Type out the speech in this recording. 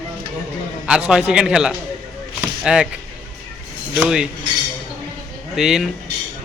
আর 6 second খেলা। 1, 2, 3।